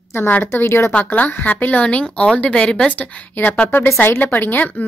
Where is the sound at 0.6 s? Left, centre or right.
Left.